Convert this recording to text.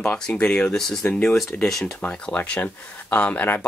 Unboxing video. This is the newest addition to my collection, and I